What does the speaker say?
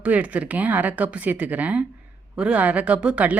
எடுத்திருக்கேன், அரை கப்பு சேர்த்துக்கிறேன். ஒரு அரை கப்பு கடலை.